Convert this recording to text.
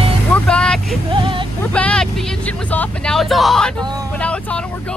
We're back. We're back. The engine was off, but now it's on. But now it's on and we're going.